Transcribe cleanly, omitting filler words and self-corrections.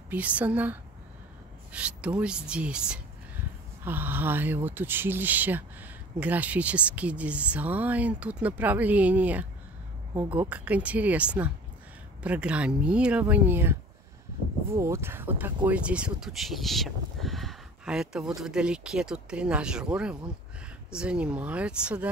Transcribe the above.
Написано, что здесь. Ага, и вот училище, графический дизайн, тут направление. Ого, как интересно. Программирование. Вот такое здесь вот училище. А это вот вдалеке тут тренажеры, вон занимаются, да.